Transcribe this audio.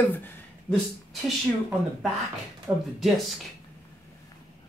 This tissue on the back of the disc.